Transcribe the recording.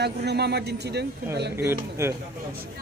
ना गुरनो मा मा दिन्थिदों?